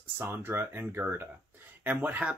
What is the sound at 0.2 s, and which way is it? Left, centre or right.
Speech, right.